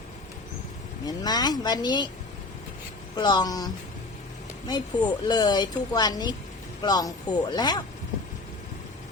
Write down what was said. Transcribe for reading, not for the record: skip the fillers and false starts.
เห็นไหมวันนี้ กล่อง ไม่ผุเลยทุกวันนี้กล่องผุแล้ว